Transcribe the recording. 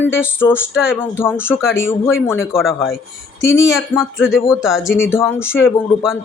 স্রষ্টা এবং ধ্বংসকারী উভয়ই মনে করা হয়। তিনিই একমাত্র দেবতা যিনি ধ্বংস এবং রূপান্তর।